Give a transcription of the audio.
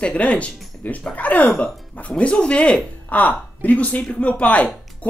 É grande? É grande pra caramba. Mas vamos resolver. Ah, brigo sempre com meu pai.